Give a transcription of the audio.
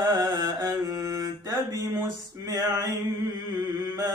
أنت بمسمع.